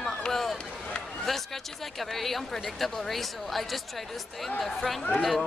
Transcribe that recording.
Well, the scratch is like a very unpredictable race, so I just try to stay in the front and